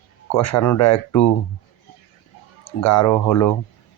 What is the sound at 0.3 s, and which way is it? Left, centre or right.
Speech, left.